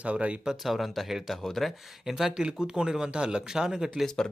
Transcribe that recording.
20,000 ಅಂತ ಹೇಳ್ತಾ ಹೋದರೆ, ಇನ್ಫ್ಯಾಕ್ಟ್ ಇಲ್ಲಿ ಕೂತ್ಕೊಂಡಿರುವಂತಹ ಲಕ್ಷಾನುಗಟ್ಟಲೆ.